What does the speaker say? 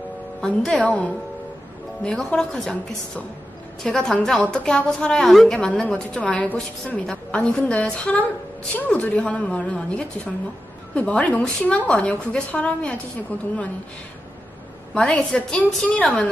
안 돼요. 내가 허락하지 않겠어. 제가 당장 어떻게 하고 살아야 하는 게 맞는 건지 좀 알고 싶습니다. 아니 근데 사람 친구들이 하는 말은 아니겠지 설마? 근데 말이 너무 심한 거 아니에요? 그게 사람이야 찌지 그건 동물 아니에요. 만약에 진짜 찐친이라면.